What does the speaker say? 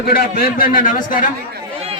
కూడా పేరు పేరున నమస్కారం.